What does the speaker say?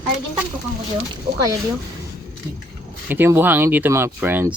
Ay, gintamtukan ko diyo. O kaya diyo. Ito yung buhangin dito, mga friends.